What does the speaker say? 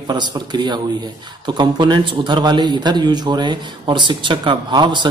परस्पर क्रिया हुई है। तो कंपोनेंट्स उधर वाले इधर यूज हो रहे हैं और शिक्षक का भाव।